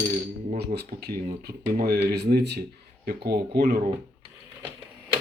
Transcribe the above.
Можна спокійно. Тут немає різниці, якого кольору.